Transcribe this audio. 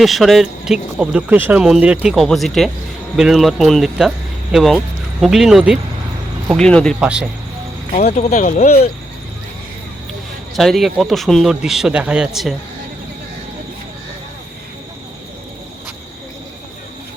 দক্ষিণেশ্বরের মন্দিরের ঠিক অপোজিটে বেলুড় মঠ মন্দিরটা এবং হুগলি নদীর পাশে। আমাদের তো কোথায় গেল? চারিদিকে কত সুন্দর দৃশ্য দেখা যাচ্ছে।